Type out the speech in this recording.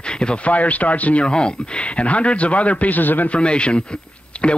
if a fire starts in your home, and hundreds of other pieces of information that